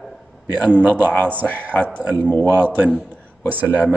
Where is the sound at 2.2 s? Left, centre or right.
Left.